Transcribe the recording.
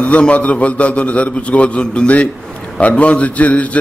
అంతంత మాత్రం ఫలితాలతో సరిపుచ్చుకోవాల్సి ఉంటుంది. అడ్వాన్స్ ఇచ్చి రిజిస్ట్రేషన్.